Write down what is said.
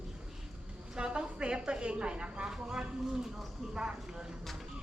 เราต้อง save ตัวเองหน่อยนะคะ เพราะว่าที่นี่รถที่บ้านเยอะนะคะ